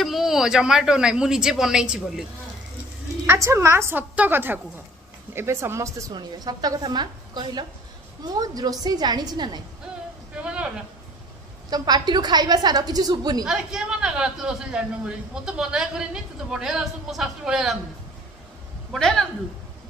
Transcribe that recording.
ମୁଁ ଜମାଟୋ ନାହିଁ, ମୁଁ ନିଜେ ବନେଇଛି ବୋଲି। ଆଚ୍ଛା ମା, ସତ କଥା କୁହ, ଏବେ ସମସ୍ତେ ଶୁଣିବେ। ସତ କଥା ମା କହିଲ, ମୁଁ ରୋଷେଇ ଜାଣିଛି ନା ନାଇଁ? ତମ ପାଟିରୁ ଖାଇବା ସାର, କିଛି ଶୁଭୁନି। ଆରେ କିଏ ମନା କଲା ତୁ ରୋଷେଇ ଜାଣିନୁ ବୋଲି? ମୁଁ ତ ମନା କରିନି। ତୁ ତ ବଢିଆ ରାନ୍ଧୁ, ମୋ ଶାଶୁ ବଢିଆ ରାନ୍ଧୁ, ବଢିଆ ରାନ୍ଧୁ।